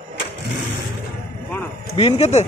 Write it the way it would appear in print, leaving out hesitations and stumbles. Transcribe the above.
Bin କେତେ?